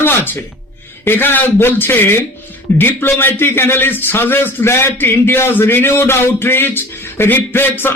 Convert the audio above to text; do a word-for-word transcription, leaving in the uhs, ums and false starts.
আছে এখানে বলছে, diplomatic analyst suggest that India's renewed outreach reflects.